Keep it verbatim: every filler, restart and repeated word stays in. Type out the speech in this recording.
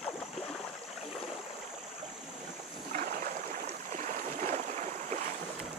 (no speech)